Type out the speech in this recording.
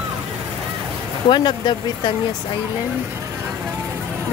One of the Britannia's Island.